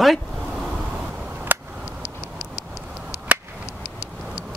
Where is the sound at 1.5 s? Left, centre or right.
Right.